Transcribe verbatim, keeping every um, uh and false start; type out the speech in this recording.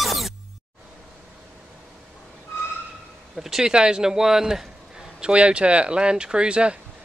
We have a two thousand and one Toyota Land Cruiser.